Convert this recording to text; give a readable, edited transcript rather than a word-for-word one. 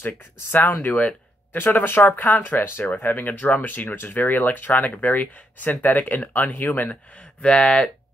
Sound to it. There's sort of a sharp contrast there with having a drum machine, which is very electronic, very synthetic and unhuman, that